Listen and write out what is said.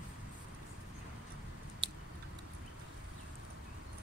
(no speech)